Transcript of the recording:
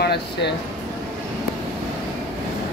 માણસ છે.